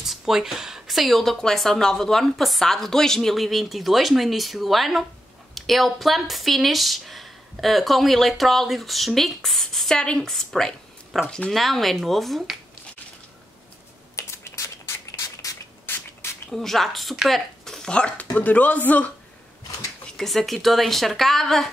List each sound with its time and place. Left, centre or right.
0.0 s speech: centre
11.2 s speech: centre
11.5 s speech: centre
14.1 s a sound: left
15.9 s rodents: left
16.4 s speech: centre
17.3 s a sound: centre
17.9 s speech: centre
18.4 s speech: left
20.2 s speech: centre